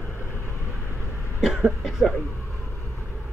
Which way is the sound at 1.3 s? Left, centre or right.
Centre.